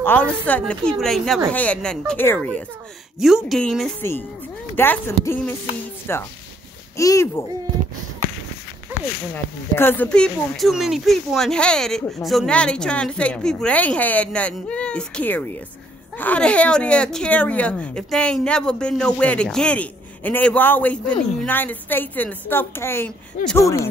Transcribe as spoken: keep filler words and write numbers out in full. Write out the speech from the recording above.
All of a sudden, the people they never had nothing carriers. You demon seeds. That's some demon seed stuff. Evil. I hate when I do that. Because the people, too many people ain't had it. So now they trying to say the people that ain't had nothing is carriers. How the hell they a carrier if they ain't never been nowhere to get it? And they've always been in the United States and the stuff came to the